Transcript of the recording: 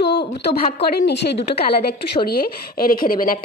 তো ভাগ করেননি, সেই দুটোকে আলাদা একটু সরিয়ে রেখে দেবেন। একটা।